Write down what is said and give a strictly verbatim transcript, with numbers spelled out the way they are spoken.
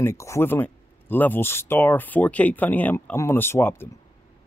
An equivalent level star for Cade Cunningham, I'm gonna swap them.